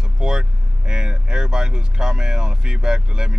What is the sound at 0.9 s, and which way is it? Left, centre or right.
Speech, right.